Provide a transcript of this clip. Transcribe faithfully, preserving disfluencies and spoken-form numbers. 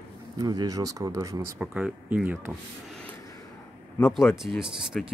Ну, здесь жесткого даже у нас пока и нету. На плате есть стыки.